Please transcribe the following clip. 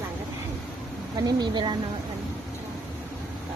หลังก็ได้ วันนี้มีเวลาน้อยวันนี้